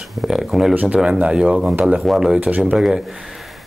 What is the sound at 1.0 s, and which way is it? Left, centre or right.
Speech, right.